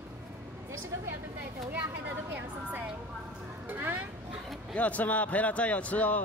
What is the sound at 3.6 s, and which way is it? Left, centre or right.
Speech, right.